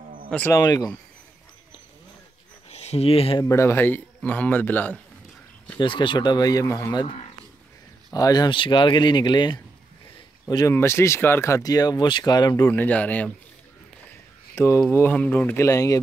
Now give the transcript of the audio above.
अस्सलाम वालेकुम। ये है बड़ा भाई मोहम्मद बिलाल, ये इसका छोटा भाई है मोहम्मद। आज हम शिकार के लिए निकले हैं। वो जो मछली शिकार खाती है वो शिकार हम ढूंढने जा रहे हैं अब, तो वो हम ढूंढ के लाएंगे।